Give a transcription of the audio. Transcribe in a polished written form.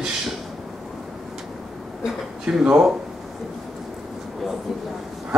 Kimdi o?